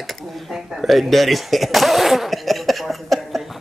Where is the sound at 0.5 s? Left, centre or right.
Centre.